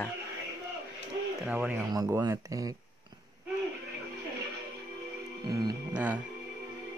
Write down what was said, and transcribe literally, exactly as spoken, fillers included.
Tanawa niyo ang maguwang nga take. Mm, na.